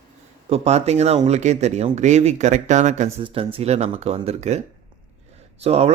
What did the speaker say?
இப்போ பார்த்தீங்கன்னா உங்களுக்கே தெரியும், கிரேவி கரெக்டான கன்சிஸ்டன்சியில் நமக்கு வந்திருக்கு. ஸோ அவ்வளோ.